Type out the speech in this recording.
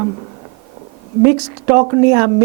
Mix ટોકની આ.